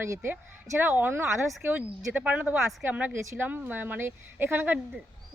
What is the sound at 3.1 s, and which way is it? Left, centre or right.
Speech, right.